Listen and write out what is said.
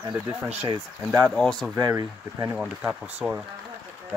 And the different shades, and that also vary depending on the type of soil.